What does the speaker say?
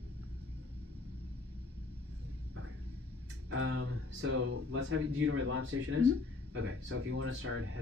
Okay. So let's have you, do you know where the lab station is? Mm-hmm. Okay, so if you want to start.